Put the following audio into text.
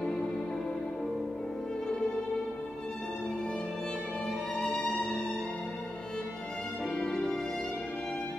(no speech)